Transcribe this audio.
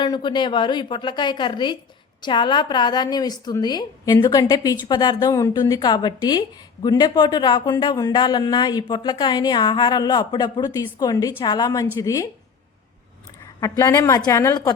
అనుకునేవారు ఈ పొట్లకాయ కర్రీ చాలా ప్రాధాన్యం ఇస్తుంది. ఎందుకంటే పీచు పదార్థం ఉంటుంది కాబట్టి. గుండెపోటు రాకుండా ఉండాలన్నా ఈ పొట్లకాయని ఆహారంలో అప్పుడప్పుడు తీసుకోండి, చాలా మంచిది. అట్లానే మా ఛానల్.